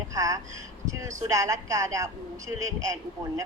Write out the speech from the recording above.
นะคะ ชื่อสุดารัตน์กาดาอู ชื่อเล่นแอนอุบลนะ